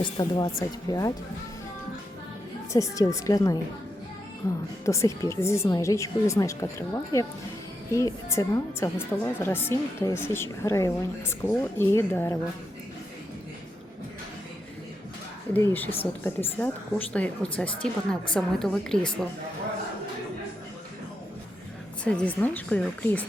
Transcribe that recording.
325. Це стіл скляний до сих пір зі знижечкою, знижка триває. І ціна цього стола зараз 7 тисяч гривень, скло і дерево. 2650 коштує оце стібане оксамитове крісло. Це зі знижкою крісло.